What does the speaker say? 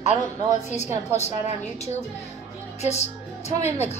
I don't know if he's going to post that on YouTube. Just tell me in the